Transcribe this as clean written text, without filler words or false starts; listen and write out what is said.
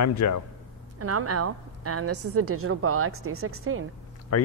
I'm Joe. And I'm Elle, and this is the Digital Bolex D16. Are